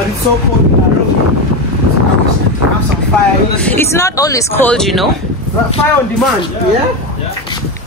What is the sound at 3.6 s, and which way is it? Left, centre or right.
Speech, centre.